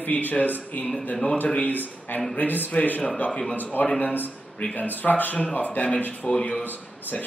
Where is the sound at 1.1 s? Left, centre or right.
Centre.